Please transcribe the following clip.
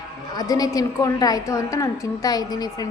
ಅದನ್ನೇ ತಿನ್ಕೊಂಡ್ರಾಯ್ತು ಅಂತ ನಾನು ತಿಂತಾ ಇದ್ದೀನಿ ಫ್ರೆಂಡ್ಸ್.